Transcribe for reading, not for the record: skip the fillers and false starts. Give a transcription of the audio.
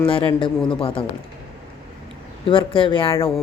1, 2, 3 പാദങ്ങൾ. ഇവർക്ക് വ്യാഴം.